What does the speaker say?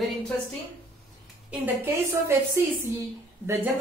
Very interesting. In the case of FCC, the general